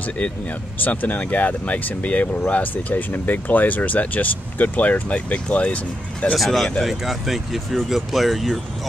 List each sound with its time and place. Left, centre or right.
0.8 s speech: left
6.3 s speech: centre